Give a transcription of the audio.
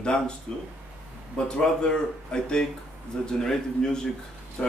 Dance to, but rather I take the generative music.